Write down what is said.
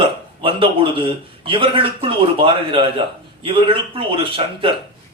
வந்த பொழுது இவர்களுக்குள் ஒரு பாரதி ராஜா, இவர்களுக்குள் ஒரு சங்கர்.